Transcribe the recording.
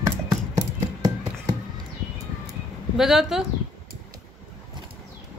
बजाओ तो।